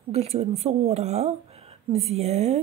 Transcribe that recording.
وقلت نصورها مزيان.